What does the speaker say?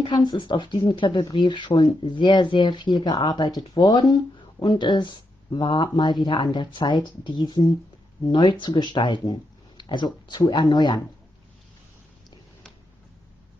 Kannst, ist auf diesem Klöppelbrief schon sehr, sehr viel gearbeitet worden und es war mal wieder an der Zeit, diesen neu zu gestalten, also zu erneuern.